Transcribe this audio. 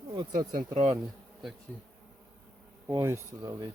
Ну, оце центральні такі. Повністю залиті.